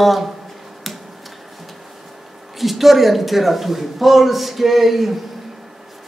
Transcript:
Historia literatury polskiej.